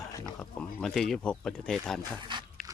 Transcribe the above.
นะครับผมวันที่26ก็จะเทฐานพระ